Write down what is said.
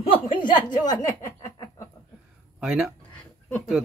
म पनि जान्छु भने। होइन। त्यो।